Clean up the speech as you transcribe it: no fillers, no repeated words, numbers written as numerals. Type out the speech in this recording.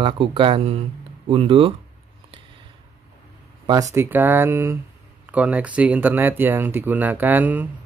Lakukan unduh. Pastikan koneksi internet yang digunakan.